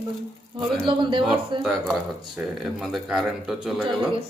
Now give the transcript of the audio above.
হলুদ লবণ দেওয়া আছে। ভর্তা করা হচ্ছে, এর মধ্যে কারেন্টও চলে গেল।